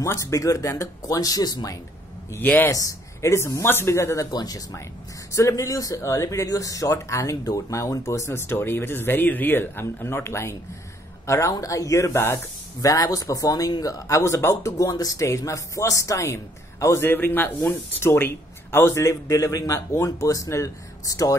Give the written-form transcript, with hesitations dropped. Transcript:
Much bigger than the conscious mind. Yes, it is much bigger than the conscious mind. So let me tell you a short anecdote, my own personal story, which is very real. I'm not lying. Around a year back, when I was performing, I was about to go on the stage, my first time, I was delivering my own story. I was delivering my own personal story.